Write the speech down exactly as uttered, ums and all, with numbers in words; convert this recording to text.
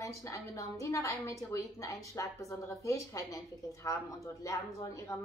Menschen angenommen, die nach einem Meteoriteneinschlag besondere Fähigkeiten entwickelt haben und dort lernen sollen, ihre